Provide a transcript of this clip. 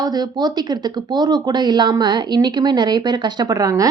அதாவது போத்திக்கிறதுக்கு போர்வை கூட இல்லாமல் இன்றைக்குமே நிறைய பேர் கஷ்டப்படுறாங்க.